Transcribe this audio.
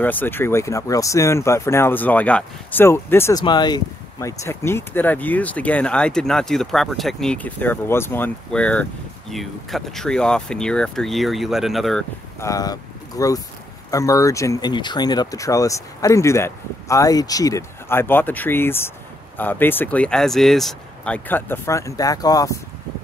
The rest of the tree waking up real soon, but for now, this is all I got. So this is my technique that I've used. Again, I did not do the proper technique, if there ever was one, where you cut the tree off and year after year you let another growth emerge and you train it up the trellis. I didn't do that. I cheated. I bought the trees basically as is. I cut the front and back off.